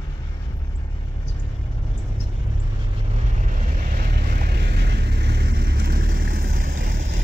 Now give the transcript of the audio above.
(no speech)